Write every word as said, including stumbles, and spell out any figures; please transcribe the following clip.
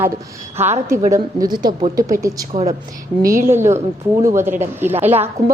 హారతి ఇవ్వడం, నుదుట బొట్టు పెట్టించుకోవడం, నీళ్ళలో పూలు వదలడం, ఇలా ఇలా కుంభ.